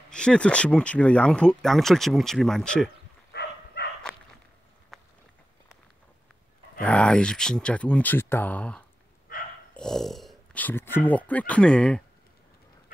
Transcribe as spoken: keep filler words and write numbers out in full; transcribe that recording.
시레트 지붕집이나 양포, 양철 지붕집이 많지. 야, 이 집 진짜 운치 있다. 오, 집이 규모가 꽤 크네.